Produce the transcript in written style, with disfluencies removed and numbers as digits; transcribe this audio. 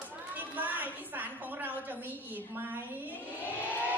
คิดว่าอีสานของเราจะมีอีกไหม?